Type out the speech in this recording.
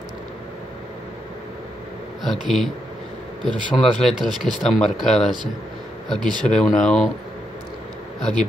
Aquí, pero son las letras que están marcadas. Aquí se ve una O, aquí.